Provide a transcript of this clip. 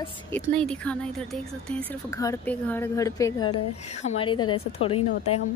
बस इतना ही दिखाना। इधर देख सकते हैं सिर्फ घर पे घर, घर पे घर है। हमारे इधर ऐसा थोड़ा ही ना होता है। हम।